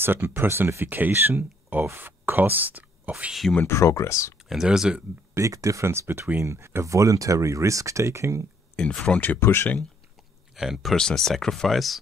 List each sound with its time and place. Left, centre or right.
0.0 s speech: right
3.6 s speech: left
4.6 s speech: centre
5.3 s speech: right
5.9 s speech: right
8.7 s speech: centre
9.4 s speech: left
10.5 s speech: centre
11.0 s speech: centre